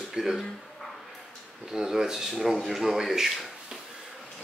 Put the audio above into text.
Вперед. Это называется синдром выдвижного ящика.